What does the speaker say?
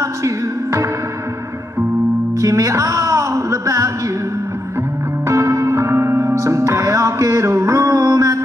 You. Give me all about you. Someday I'll get a room at